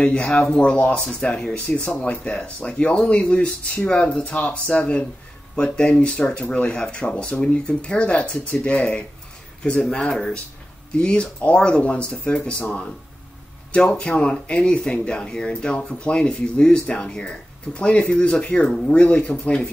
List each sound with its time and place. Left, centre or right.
0.0 s speech: left
10.9 s speech: centre
13.7 s speech: left